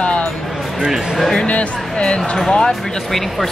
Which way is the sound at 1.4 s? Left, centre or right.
Left.